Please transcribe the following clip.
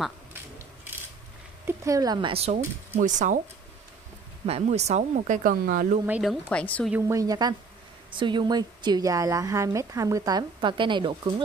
Tiếp theo là mã số 16. Mã 16, một cây cần luôn máy đứng khoảng Suzumi nha các anh. Suzumi chiều dài là 2m28 và cây này độ cứng.